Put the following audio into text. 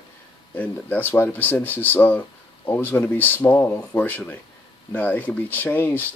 And that's why the percentage is always going to be small, unfortunately. Now, it can be changed.